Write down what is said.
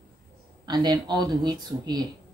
and then all the way to here.